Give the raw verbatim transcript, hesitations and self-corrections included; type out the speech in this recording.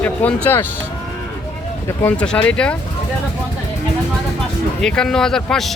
এটা পঞ্চাশ, এটা পঞ্চাশ। আর এটা একান্ন হাজার পাঁচশো।